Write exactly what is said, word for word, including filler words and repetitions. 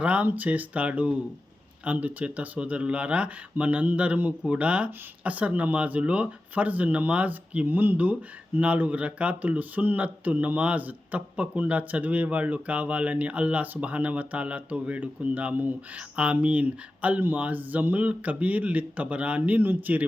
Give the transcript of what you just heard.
హరాం చేస్తాడు. అందుచేత సోదరులారా, మనందరము కూడా అసర్ నమాజులో ఫర్జ్ నమాజ్కి ముందు నాలుగు రకాతులు సున్నత్తు నమాజ్ తప్పకుండా చదివేవాళ్ళు కావాలని అల్లా సుబ్హానహు వ తఆలాతో వేడుకుందాము. ఆమీన్. అల్ ముఅజ్జముల్ కబీర్ లిత్తబరాని నుంచి.